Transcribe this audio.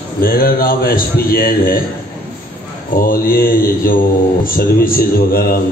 मेरा नाम SP Jain है और ये जो सर्विसेज वगैरह।